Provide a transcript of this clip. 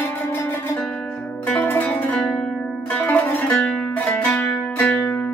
(no speech)